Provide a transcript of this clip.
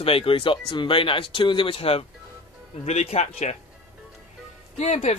Very good. It's got some very nice tunes in which are really catchy. Gameplay.